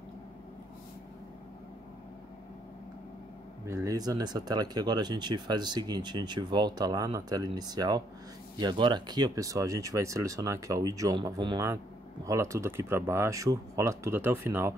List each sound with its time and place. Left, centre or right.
3.6 s speech: centre